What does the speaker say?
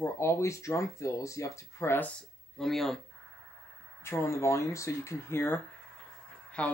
For always drum fills, you have to press. Let me turn on the volume so you can hear how